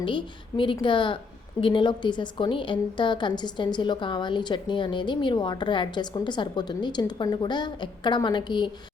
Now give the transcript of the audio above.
మీరు ఇంకా గిన్నెలోకి తీసేసుకొని ఎంత కన్సిస్టెన్సీలో కావాలి చట్నీ అనేది మీరు వాటర్ యాడ్ చేసుకుంటే సరిపోతుంది. చింతపండు కూడా ఎక్కడ మనకి.